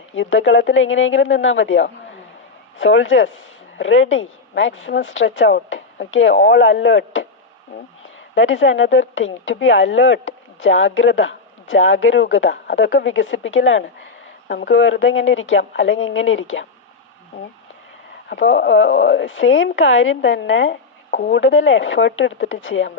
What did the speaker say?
യുദ്ധക്കളത്തിൽ എങ്ങനെയെങ്കിലും നിന്നാൽ മതിയോ? Soldiers ready, maximum stretch out, okay, all alert. That is another thing, to be alert. ജാഗ്രത, ജാഗരൂകത, അതൊക്കെ വികസിപ്പിക്കലാണ്. നമുക്ക് വെറുതെ ഇങ്ങനെ ഇരിക്കാം, അല്ലെങ്കിൽ ഇങ്ങനെ ഇരിക്കാം. അപ്പോൾ സെയിം കാര്യം തന്നെ കൂടുതൽ എഫേർട്ട് എടുത്തിട്ട് ചെയ്യാൻ.